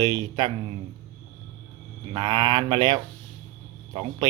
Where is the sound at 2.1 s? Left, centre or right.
Centre.